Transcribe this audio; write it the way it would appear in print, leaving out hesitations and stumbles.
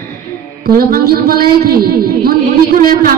Kula panggil apa lagi? Mun iku.